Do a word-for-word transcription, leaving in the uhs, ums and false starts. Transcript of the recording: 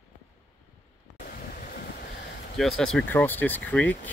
Just as we cross this creek,